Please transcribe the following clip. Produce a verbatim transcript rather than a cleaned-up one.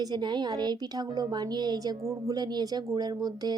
ভেজে নেয়। আর এই পিঠাগুলো বানিয়ে এই যে গুড় গুলে নিয়েছে, গুড়ের মধ্যে।